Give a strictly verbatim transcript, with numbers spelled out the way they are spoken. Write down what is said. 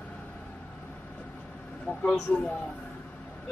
Покажу вам.